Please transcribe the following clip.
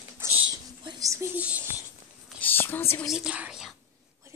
Shh. What if Sweetie? Shh, Mostly we need to hurry up.